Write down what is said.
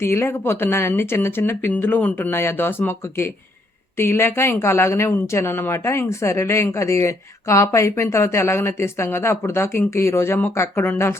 తీయలేకపోతున్నాను. అన్ని చిన్న చిన్న పిందులు ఉంటున్నాయి ఆ దోస మొక్కకి. తీయలేక ఇంకా అలాగనే ఉంచాను అనమాట. ఇంక సరేలే, ఇంక అది కాపు అయిపోయిన తర్వాత ఎలాగైనా తీస్తాం కదా, అప్పుడు దాకా ఇంక ఈ రోజా మొక్క అక్కడ ఉండాల్సి.